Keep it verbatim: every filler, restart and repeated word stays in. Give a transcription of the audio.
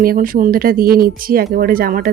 আমি এখন সন্ধ্যেটা দিয়ে নিচ্ছি, একেবারে জামাটা।